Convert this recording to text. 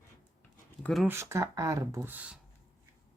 Gruszka arbuz.